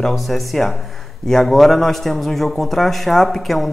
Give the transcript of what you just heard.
O CSA. E agora nós temos um jogo contra a Chape, que é um